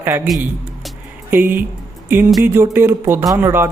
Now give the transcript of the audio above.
আগেই এই ইন্ডি জোটের প্রধান।